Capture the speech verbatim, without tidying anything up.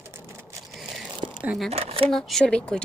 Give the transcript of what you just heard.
Aynen. Sonra şöyle bir koyacağım.